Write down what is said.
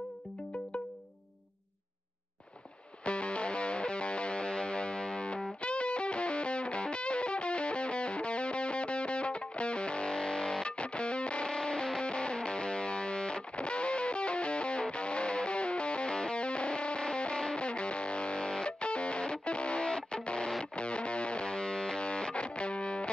(no speech)